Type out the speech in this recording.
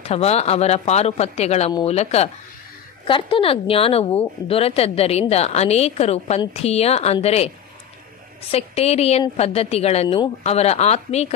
ಅಥವಾ ಅವರ ಪಾರುಪತ್ಯಗಳ ಮೂಲಕ ಕರ್ತನ ಜ್ಞಾನವು ದೊರೆತದ್ದರಿಂದ ಅನೇಕರು ಪಂಥೀಯ ಅಂದರೆ ಸೆಕ್ಟೇರಿಯನ್ ಪದ್ಧತಿಗಳನ್ನು ಅವರ ಆತ್ಮೀಕ.